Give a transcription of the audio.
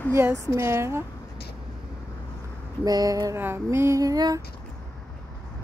Yes, Mera. Mera, Mera.